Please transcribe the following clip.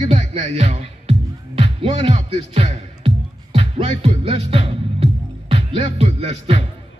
Get back now, y'all. One hop this time. Right foot, left stump. Left foot, left stump.